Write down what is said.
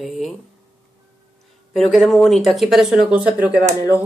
Pero queda muy bonita. Aquí parece una cosa, pero que va en el ojo.